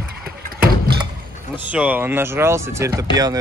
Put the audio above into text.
Ну все, он нажрался, теперь это пьяный.